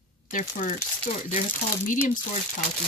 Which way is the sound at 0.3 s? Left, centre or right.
Left.